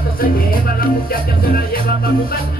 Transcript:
Se lleva la muchacha, se la lleva pa' su casa.